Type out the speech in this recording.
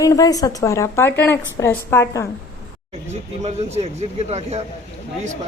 Pravinbhai Sathwara, Patan express, Patan. Emergency exit gate રાખ્યા, 20.